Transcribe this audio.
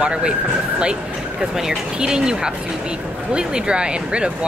Water weight from the flight, because when you're competing, you have to be completely dry and rid of water.